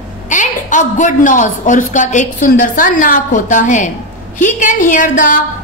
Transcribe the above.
And a good nose, और उसका एक सुंदर सा नाक होता है। He can hear the